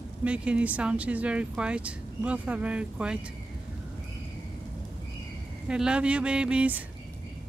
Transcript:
make any sound. She's very quiet. Both are very quiet. I love you, babies.